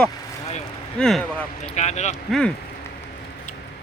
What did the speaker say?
ได้อยู่ อืม ในการเนาะ อืม